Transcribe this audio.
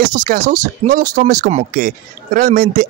Estos casos no los tomes como que realmente